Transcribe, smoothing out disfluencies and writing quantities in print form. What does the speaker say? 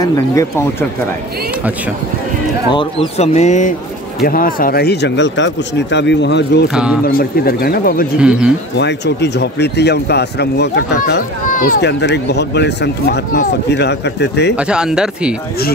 नंगे पांव चल कर आए। अच्छा। और उस समय यहाँ सारा ही जंगल था, कुछ नहीं था। अभी वहाँ जो संगमरमर की दरगाह ना बाबा जी की, वहाँ एक छोटी झोपड़ी थी या उनका आश्रम हुआ करता था। उसके अंदर एक बहुत बड़े संत महात्मा फकीर रहा करते थे। अच्छा, अंदर थी? जी।